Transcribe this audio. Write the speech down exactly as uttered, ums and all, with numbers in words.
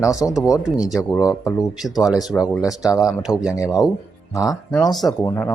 နောက်ဆုံးသဘောတူညီချက်ကိုတော့ဘယ်လိုဖြစ်သွားလဲဆိုတာကိုလက်စတာကမထုတ်ပြန်ခဲ့ပါဘူး။ငါး နှစ်ထောင့်ဆယ့်ကိုး။